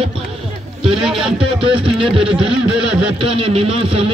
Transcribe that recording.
དེ་ནས་མཉམ་པོ་དེ་སྟིང་ནས་དེ་ནས་དེ་རིང་དེ་ལ་མཛད་མཁན་ནི་མི་མང་ཚང་མ།